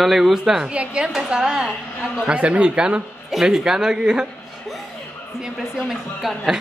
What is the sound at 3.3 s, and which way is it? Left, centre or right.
Speech, centre.